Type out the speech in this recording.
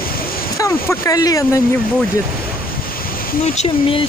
Там по колено не будет. Ну, чем мельче.